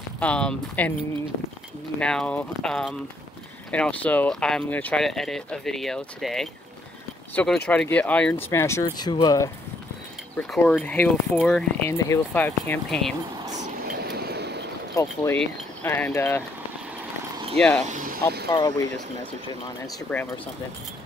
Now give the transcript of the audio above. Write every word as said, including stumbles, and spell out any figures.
Um, and now, um, and also I'm gonna try to edit a video today. Still gonna try to get Iron Smasher to, uh, record Halo four and the Halo five campaign. Hopefully. And, uh, yeah, I'll probably just message him on Instagram or something.